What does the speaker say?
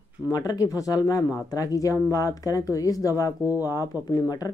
मटर की फसल में मात्रा की जब हम बात करें तो इस दवा को आप अपने मटर।